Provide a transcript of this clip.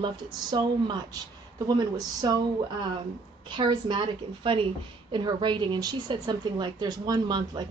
Loved it so much. The woman was so charismatic and funny in her writing, and she said something like, there's one month like